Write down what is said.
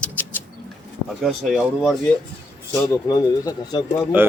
Arkadaşlar yavru var diye kuşlara dokunamıyoruz. Kaçak var mı?